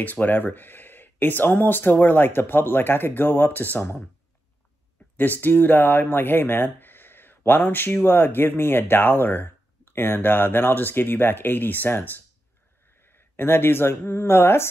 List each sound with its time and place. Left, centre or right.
0.0 s speech: left
5.1 s speech: left